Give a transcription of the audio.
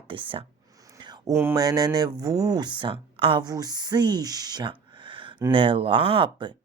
У мене не вуса, а вусища, не лапи,